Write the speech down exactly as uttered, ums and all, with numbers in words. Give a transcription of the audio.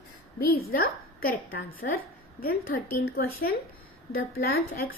B is the correct answer. Then thirteenth question, the plants X.